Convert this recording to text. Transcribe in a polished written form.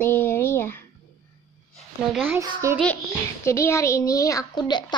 Ya. Nah guys, jadi hari ini aku